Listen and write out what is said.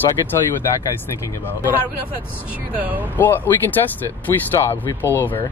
So I could tell you what that guy's thinking about. But how do we know if that's true though? Well, we can test it. If we stop, if we pull over.